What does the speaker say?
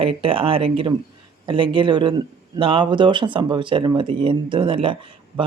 ആയിട്ട് ആരെങ്കിലും അല്ലെങ്കിൽ ഒരു നാവുദോഷം സംഭവിച്ചാലും മതി, എന്തു നല്ല.